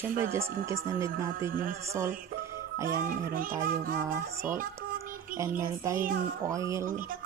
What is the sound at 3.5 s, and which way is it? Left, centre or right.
Music, centre.